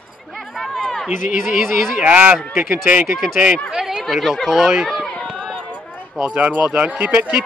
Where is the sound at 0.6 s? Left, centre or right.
Centre.